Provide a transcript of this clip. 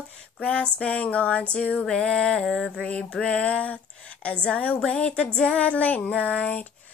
Grasping onto every breath as I await the deadly night.